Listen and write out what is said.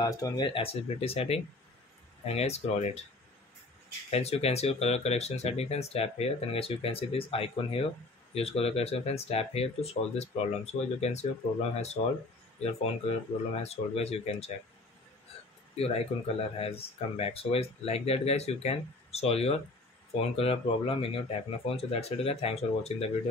Last one guys, accessibility setting, and guys scroll it. Hence you can see your color correction setting, friends, tap here. Then guys you can see this icon here, use color correction, friends, tap here to solve this problem. So as you can see, your problem has solved, your phone color problem has solved guys. You can check your icon color has come back. So guys, like that guys, you can solve your phone color problem in your Tecno phone. So that's it guys, thanks for watching the video.